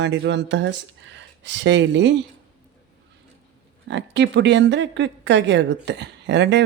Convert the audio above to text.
ಮಾಡಿರುವಂತಹ ಶೈಲಿ. ಅಕ್ಕಿ ಪುಡಿ ಅಂದರೆ ಕ್ವಿಕ್ಕಾಗಿ ಆಗುತ್ತೆ, ಎರಡೇ.